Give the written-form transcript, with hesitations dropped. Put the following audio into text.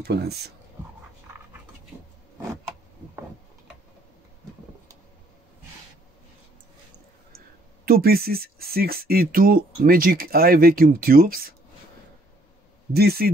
Components. Two pieces 6E2 MagicEye vacuum tubes, DC